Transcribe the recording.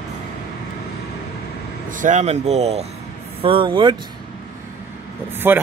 The salmon bowl, fir wood, a foot.